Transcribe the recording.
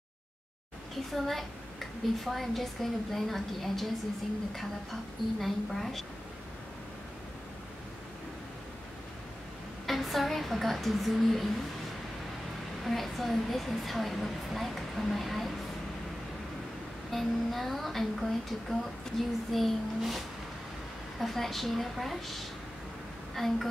Okay, so like before, I'm just going to blend out the edges using the Colourpop E9 brush. I'm sorry I forgot to zoom you in. Alright, so this is how it looks like on my eyes. And now I'm going to go using a flat shader brush. I'm